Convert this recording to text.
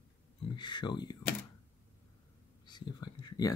Let me show you. See if I can. Yeah,